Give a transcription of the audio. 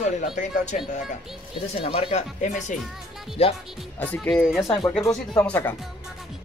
La 3080 de acá. Esta es en la marca MSI, ¿ya? Así que ya saben, cualquier cosita estamos acá.